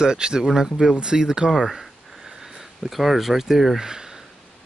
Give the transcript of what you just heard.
Such that we're not going to be able to see the car. The car is right there.